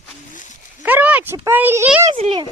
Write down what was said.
Короче, полезли.